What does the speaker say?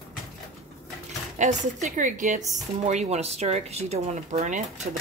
As the thicker it gets, the more you want to stir it because you don't want to burn it to the